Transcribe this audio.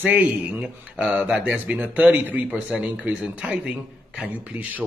Saying that there's been a 33% increase in tithing, can you please show